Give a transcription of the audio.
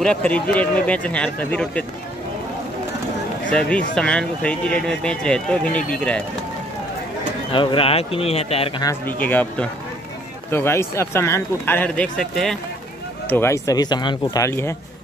पूरा खरीदी रेट में बेच रहे हैं यार, सभी रोड के सभी सामान को खरीदी रेट में बेच रहे हैं तो भी नहीं बिक रहा है, और ग्राहक ही नहीं है तो यार कहाँ से बिकेगा अब तो। तो गाइस अब सामान को उठा रहे हैं, देख सकते हैं। तो गाइस सभी सामान को उठा लिया है।